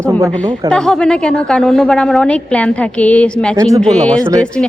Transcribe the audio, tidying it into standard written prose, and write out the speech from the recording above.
প্রথমবার হলো? তা হবে না কেন? কারণ অন্যবার আমার অনেক প্ল্যান থাকে, ম্যাচিং ড্রেস, ডেস্টিনি।